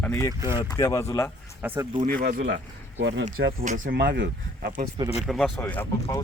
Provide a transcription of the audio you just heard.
आणि एक त्या बाजूला, असं दोन्ही बाजूला कॉर्नरच्या थोडेसे मागं आपण स्पीड ब्रेकर बसवावे. आपण पाहू.